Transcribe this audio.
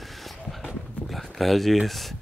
Las calles.